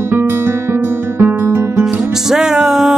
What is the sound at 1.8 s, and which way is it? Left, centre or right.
Music, centre.